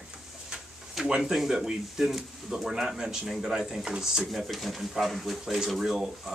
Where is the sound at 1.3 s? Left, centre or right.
Centre.